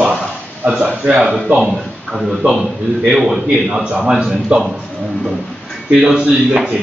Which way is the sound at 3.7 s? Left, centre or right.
Centre.